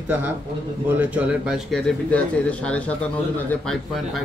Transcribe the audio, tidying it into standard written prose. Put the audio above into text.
তাহা বলে চলে, 22 ক্যারেটের ভিতরে আছে। এটা 7.5 আনা ওজন আছে, 5.5।